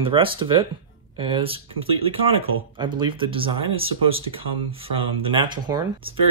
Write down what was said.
The rest of it is completely conical. I believe the design is supposed to come from the Nachtilhorn. It's very